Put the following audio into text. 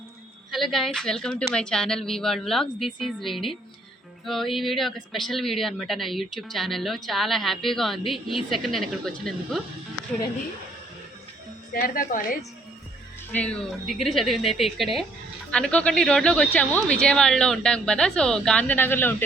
Hello guys, welcome to my channel V World Vlogs. This is Veni. So ఈ video ఒక special video అనమాట నా YouTube ఛానల్లో. చాలా హ్యాపీగా ఉంది ఈ సెకండ్ నేను ఇక్కడికి వచ్చినందుకు. చూడండి, శారదా కాలేజ్. నేను డిగ్రీ చదివింది అయితే ఇక్కడే. అనుకోకుండా ఈ రోడ్లోకి వచ్చాము. విజయవాడలో ఉంటాం కదా, సో గాంధీనగర్లో ఉంటుంది.